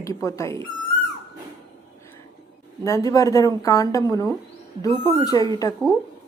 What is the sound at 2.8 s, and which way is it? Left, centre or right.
Speech, centre.